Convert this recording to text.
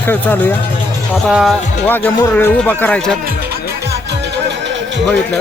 खेळ चालू आहे आता. वाघ्या मुरळे उभा करायच्यात, बघितलं.